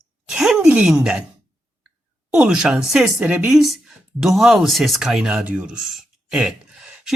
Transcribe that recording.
Kendiliğinden oluşan seslere biz doğal ses kaynağı diyoruz. Evet.